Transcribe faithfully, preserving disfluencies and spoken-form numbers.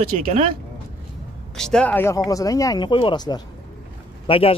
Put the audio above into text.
Ekan, a? Qishda agar xohlasalar yangi qo'yib yuborasizlar. Bagaj.